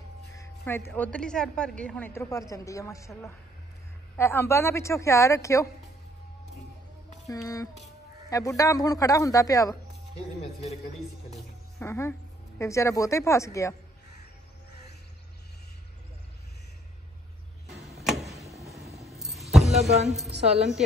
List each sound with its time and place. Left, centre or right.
0.4 s a woman's voice: centre
7.2 s a woman's voice: centre
11.8 s a woman's voice: centre
17.6 s arrow: centre
18.9 s keys jangling: centre
19.7 s music: right
20.3 s a woman's voice: right